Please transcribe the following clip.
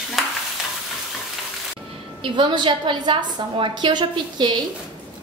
Né? E vamos de atualização. Ó, aqui eu já piquei.